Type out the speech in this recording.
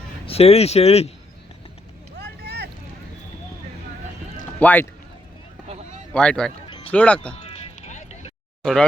शेळी शेळी. वाईट वाईट वाईट. स्लो टाकता थोडा.